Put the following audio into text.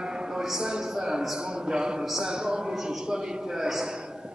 Ahogy Szent Ferenc mondja, és Szent Ambrus is tanítja ezt,